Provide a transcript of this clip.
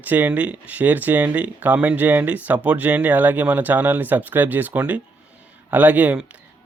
చేయండి, షేర్ చేయండి, కామెంట్ చేయండి, సపోర్ట్ చేయండి. అలాగే మన ఛానల్ని సబ్స్క్రైబ్ చేసుకోండి. అలాగే.